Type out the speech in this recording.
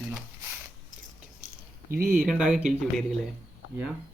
இது இரண்டாக கிழித்து விடுகிறீர்களே. ஏன்?